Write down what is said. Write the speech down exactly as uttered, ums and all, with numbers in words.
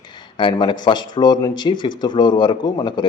And మనకు first floor నుంచి fifth floor వరకు మనకు.